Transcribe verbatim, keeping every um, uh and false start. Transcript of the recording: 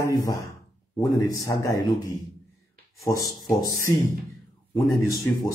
River when they saga Enogie, for for sea when they swim for.